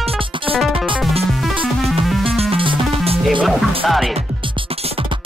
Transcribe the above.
Sorry.